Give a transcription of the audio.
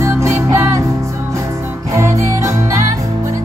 Be bad, so it's okay that I'm mad. What a